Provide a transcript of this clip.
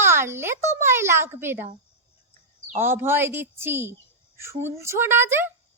মারলে তোমায় লাগবে না। অভয় দিচ্ছি, শুনছো না যে?